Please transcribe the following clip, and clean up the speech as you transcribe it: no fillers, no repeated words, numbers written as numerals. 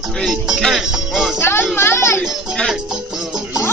3, kick. 1, 2, 3, kick.